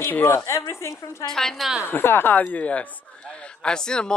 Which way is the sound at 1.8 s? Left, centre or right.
Left.